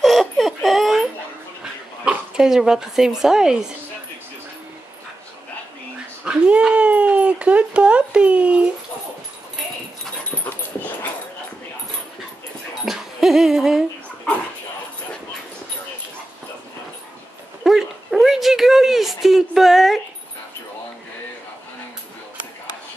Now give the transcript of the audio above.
You guys are about the same size. Yay, good puppy. Where'd you go, you stink butt? After a long day of out hunting, the real take off.